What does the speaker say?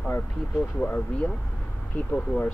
Are people who are real, people who are